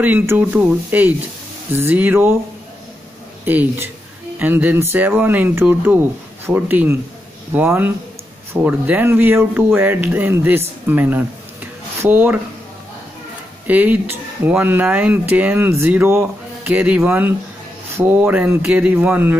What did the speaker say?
Into 2, 8, 0, 8, and then 7 into 2, 14, 1, 4. Then we have to add in this manner: 4, 8, 1, 9, 10, 0, carry 1, 4 and carry 1.